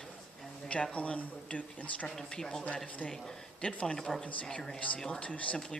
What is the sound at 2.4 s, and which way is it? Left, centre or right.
Speech, centre.